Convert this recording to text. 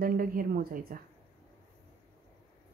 दंडघेर मोजायचा.